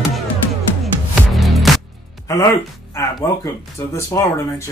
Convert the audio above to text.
Hello and welcome to the Spiral Dimension.